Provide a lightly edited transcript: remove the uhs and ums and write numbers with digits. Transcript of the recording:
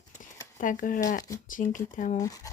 Także dzięki temu.